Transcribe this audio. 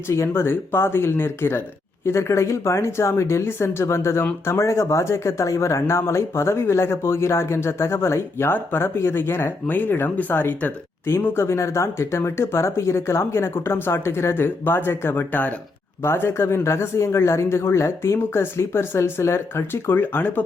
என்பது பாதியில் நிற்கிறது. இதற்கிடையில் பழனிசாமி டெல்லி சென்று வந்ததும் தமிழக பாஜக தலைவர் அண்ணாமலை பதவி விலகப் போகிறார் என்ற தகவலை யார் பரப்பியது என மெயிலிடம் விசாரித்தது. திமுகவினர் தான் திட்டமிட்டு பரப்பியிருக்கலாம் என குற்றம் சாட்டுகிறது பாஜக வட்டாரம். பாஜகவின் ரகசியங்கள் அறிந்து கொள்ள திமுக ஸ்லீப்பர் செல் சிலர் கட்சிக்குள் அனுப்ப.